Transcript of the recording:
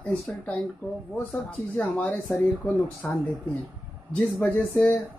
Intestine को, वो सब चीज़ें हमारे शरीर को नुकसान देती हैं, जिस वजह से।